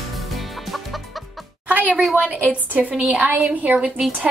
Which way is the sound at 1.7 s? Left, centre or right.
Right.